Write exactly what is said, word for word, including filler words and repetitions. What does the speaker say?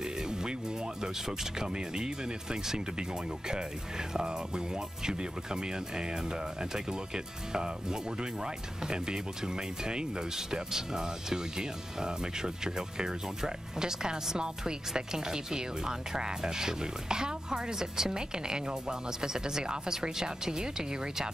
We want those folks to come in, even if things seem to be going okay. Uh, we want you to be able to come in and, uh, and take a look at uh, what we're doing right and be able to maintain those steps uh, to, again, uh, make sure that your health care is on track. Just kind of small tweaks that can keep Absolutely. you on track. Absolutely. How hard is it to make an annual wellness visit? Does the office reach out to you? Do you reach out